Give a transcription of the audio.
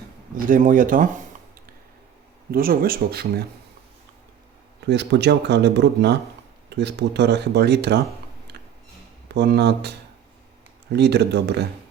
Zdejmuję to. Dużo wyszło w sumie. Tu jest podziałka, ale brudna. Tu jest 1,5 chyba litra. Ponad litr dobry.